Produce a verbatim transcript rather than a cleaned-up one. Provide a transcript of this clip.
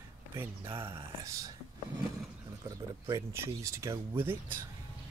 Very nice. And I've got a bit of bread and cheese to go with it.